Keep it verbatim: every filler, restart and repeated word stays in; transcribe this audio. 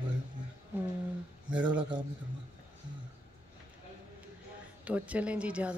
हम्म। मेरे वाला काम नहीं करना। तो चलें जी, इजाज़त।